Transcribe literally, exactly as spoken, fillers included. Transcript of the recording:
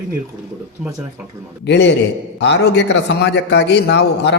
ನೀರು ಕುಡಿದ್ಬಿಡು, ತುಂಬಾ ಚೆನ್ನಾಗಿ ಕಂಟ್ರೋಲ್ ಮಾಡುತ್ತೆ. ಗೆಳೆಯರೇ, ಆರೋಗ್ಯಕರ ಸಮಾಜಕ್ಕಾಗಿ ನಾವು.